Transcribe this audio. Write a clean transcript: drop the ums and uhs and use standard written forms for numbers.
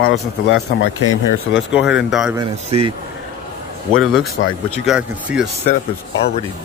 Since the last time I came here, so let's go ahead and dive in and see what it looks like. But you guys can see the setup is already